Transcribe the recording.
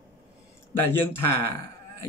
ដែលយើងថា។